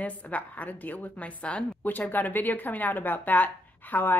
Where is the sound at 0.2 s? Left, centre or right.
Left.